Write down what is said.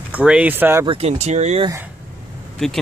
Gray fabric interior. Good.